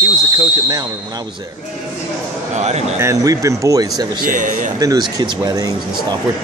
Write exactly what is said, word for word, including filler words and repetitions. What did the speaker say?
He was the coach at Malvern when I was there. Oh, I didn't know. And we've been boys ever since. Yeah, yeah. I've been to his kids' weddings and stuff. We're